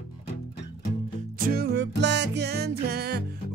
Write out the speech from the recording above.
To her blackened hair.